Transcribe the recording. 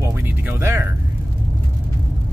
Well, we need to go there.